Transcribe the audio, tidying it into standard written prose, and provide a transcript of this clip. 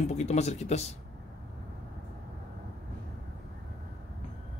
Un poquito más cerquitas.